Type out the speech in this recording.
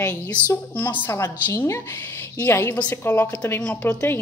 É isso, uma saladinha, e aí você coloca também uma proteína.